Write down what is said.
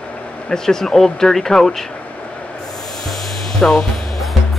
It's just an old dirty couch. So.